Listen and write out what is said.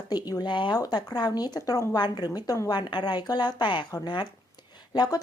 ติอยู่แล้ว แต่คราวนี้จะตรงวันหรือไม่ตรงวันอะไรก็แล้วแต่เขานัด แล้วก็